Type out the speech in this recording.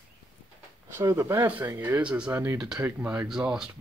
So the bad thing is I need to take my exhaust